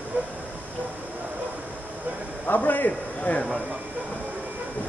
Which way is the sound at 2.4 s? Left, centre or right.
Left.